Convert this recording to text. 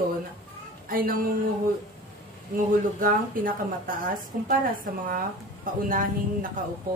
Ay nangunguhulugang pinakamataas kumpara sa mga paunahing nakaupo.